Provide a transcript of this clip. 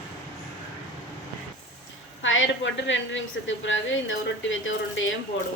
பயறு போட்டு 2 நிமிஷத்துக்கு பிறகு இந்த உருட்டி வச்ச உருண்டையும் போடுவோம்.